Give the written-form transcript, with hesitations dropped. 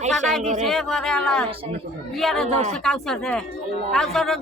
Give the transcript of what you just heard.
দিছে পরে ইয়ারে ধরছে কাউসারে। কাউসারে।